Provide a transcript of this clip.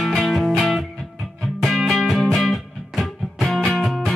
(no speech)